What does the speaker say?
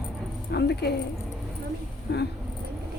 అందుకే.